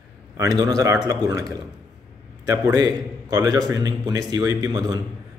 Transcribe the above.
आणि 2008ला पूर्ण केला. त्यापुढे college of engineering Pune COEPमधून.